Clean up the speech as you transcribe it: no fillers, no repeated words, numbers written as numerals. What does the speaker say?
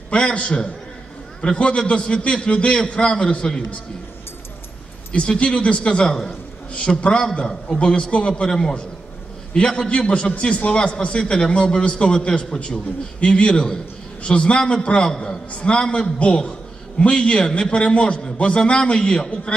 Перше приходить до святих людей в храм Єрусалимський. І святі люди сказали, що правда обов'язково переможе. І я хотів би, щоб ці слова Спасителя ми обов'язково теж почули і вірили, що з нами правда, з нами Бог. Ми є непереможні, бо за нами є Україна.